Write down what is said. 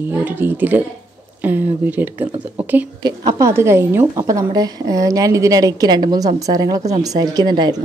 ഈ ഒരു രീതിയിൽ വീഡിയോ എടുക്കുന്നത്. ഓക്കെ, അപ്പോൾ അത് കഴിഞ്ഞു. അപ്പോൾ നമ്മുടെ ഞാൻ ഇതിനിടയ്ക്ക് 2-3 സംസാരങ്ങളൊക്കെ സംസാരിക്കുന്നുണ്ടായിരുന്നു.